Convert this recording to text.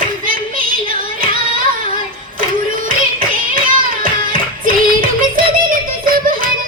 മുസമ്മിലോരായി സുരൂരിൽ ചേരാൻ. ചേരും സുദിനത്തിൽ.